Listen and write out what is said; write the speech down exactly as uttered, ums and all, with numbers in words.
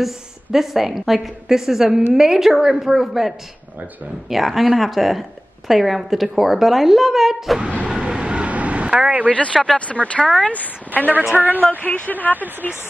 This thing. Like, this is a major improvement. I'd say. Yeah, I'm gonna have to play around with the decor, but I love it. All right, we just dropped off some returns, and the return location happens to be